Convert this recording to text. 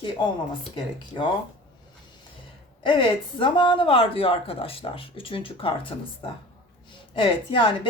Ki olmaması gerekiyor. Evet, zamanı var diyor arkadaşlar. Üçüncü kartımızda. Evet, yani.